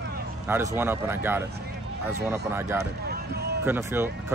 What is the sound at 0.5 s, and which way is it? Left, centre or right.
Speech, centre.